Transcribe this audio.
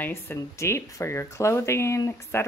Nice and deep for your clothing, etc.